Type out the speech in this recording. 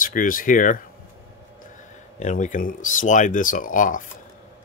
Screws here, and we can slide this off.